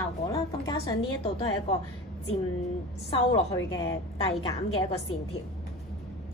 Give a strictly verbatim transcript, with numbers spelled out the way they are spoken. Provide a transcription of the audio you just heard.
效果啦。咁加上呢一度都係一個漸收落去嘅遞減嘅一個線條。